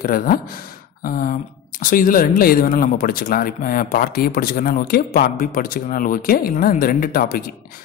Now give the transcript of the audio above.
தான். ஸோ இதில் ரெண்டில் எது வேணாலும் நம்ம படிச்சுக்கலாம். Part A படிச்சுக்கிறனாலும் okay, part B படிச்சுக்கிறனாலும் okay, இல்லைனா இந்த ரெண்டு டாபிக்.